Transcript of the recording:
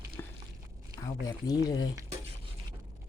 เอาแบบนี้เลย